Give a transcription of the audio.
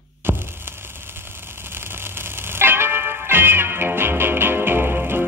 (no speech)